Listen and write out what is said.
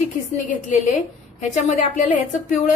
खिसणी घेतलेले, ह्याच्यामध्ये आपल्याला ह्याचं पिवळं.